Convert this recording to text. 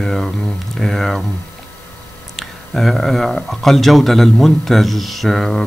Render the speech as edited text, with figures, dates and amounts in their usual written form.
أقل جودة للمنتج.